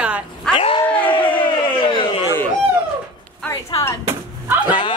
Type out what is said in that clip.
Hey! All right, Todd. Oh my